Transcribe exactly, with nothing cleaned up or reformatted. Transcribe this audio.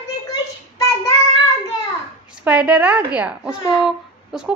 कुछ पैदा आ गया। स्पाइडर आ गया, उसको उसको।